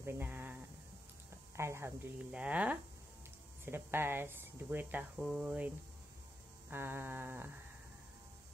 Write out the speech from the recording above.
Benar. Alhamdulillah, selepas 2 tahun.